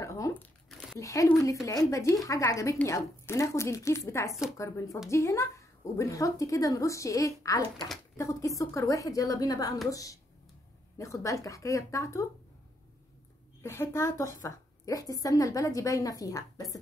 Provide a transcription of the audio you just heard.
اهو. الحلو اللي في العلبة دي حاجة عجبتني قوي. بناخد الكيس بتاع السكر بنفضيه هنا وبنحط كده نرش إيه على الكحك. تاخد كيس سكر واحد، يلا بينا بقى نرش. ناخد بقى الكحكايه بتاعته، ريحتها تحفة، ريحه السمنة البلدي باينة فيها بس.